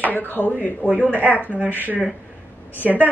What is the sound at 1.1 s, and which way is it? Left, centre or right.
Speech, right.